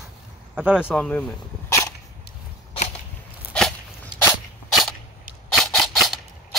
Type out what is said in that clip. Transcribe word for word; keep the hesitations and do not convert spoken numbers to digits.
I thought I saw movement. Okay.